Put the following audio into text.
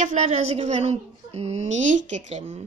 Flotte, og så kan du have nogle mega grimme.